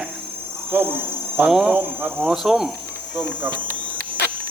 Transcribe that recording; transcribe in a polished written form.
ส้ม อ๋อ ส้มครับ อ๋อส้ม ส้มกับ